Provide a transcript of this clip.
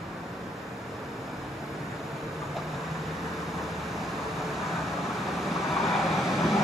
(no speech)